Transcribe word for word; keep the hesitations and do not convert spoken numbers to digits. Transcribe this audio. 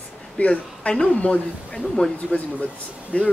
Because I know more, I know more YouTubers, you know, but they don't.